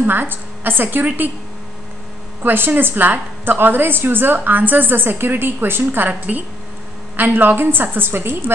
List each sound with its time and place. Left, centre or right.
0.0 s a woman's voice: right
2.4 s a woman's voice: right